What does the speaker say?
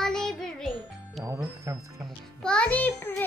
Bonnie. Hold up the camera to camera. Bonnie.